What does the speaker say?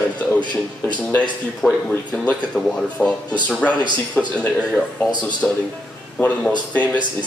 The ocean. There's a nice viewpoint where you can look at the waterfall. The surrounding sea cliffs in the area are also stunning. One of the most famous is